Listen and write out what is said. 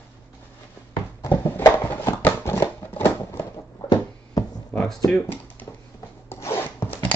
Box 2.